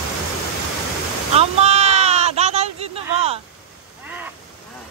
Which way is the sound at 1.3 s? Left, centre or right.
Centre.